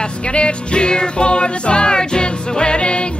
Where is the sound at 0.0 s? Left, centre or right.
Left.